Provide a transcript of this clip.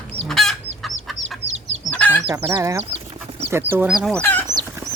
จับมาได้แล้วครับ7ตัวนะครับทั้งหมด